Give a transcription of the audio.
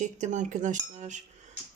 Çektim arkadaşlar.